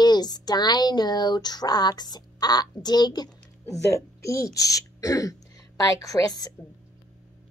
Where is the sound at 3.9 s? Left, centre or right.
Left.